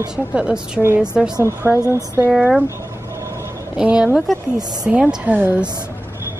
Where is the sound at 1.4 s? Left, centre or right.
Right.